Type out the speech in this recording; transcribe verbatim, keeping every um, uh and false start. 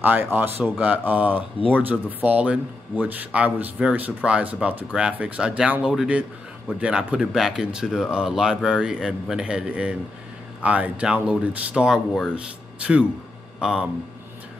I also got uh, Lords of the Fallen, which I was very surprised about the graphics. I downloaded it, but then I put it back into the uh, library and went ahead and I downloaded Star Wars two. Um,